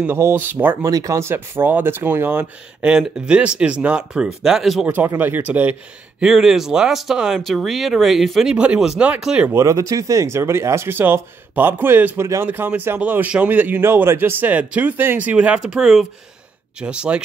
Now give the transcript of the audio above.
The whole smart money concept fraud that's going on. And this is not proof. That is what we're talking about here today. Here it is. Last time to reiterate, if anybody was not clear, what are the two things? Everybody ask yourself, pop quiz, put it down in the comments down below. Show me that you know what I just said. Two things he would have to prove, just like